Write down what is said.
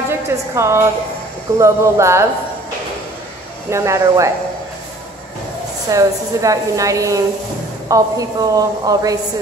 Project is called Global Love, No Matter What. So this is about uniting all people, all races.